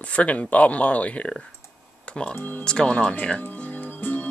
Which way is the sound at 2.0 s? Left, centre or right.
Centre.